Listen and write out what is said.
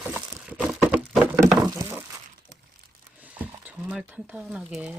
이렇게 정말 탄탄하게.